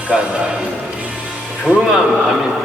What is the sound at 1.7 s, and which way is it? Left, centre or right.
Speech, centre.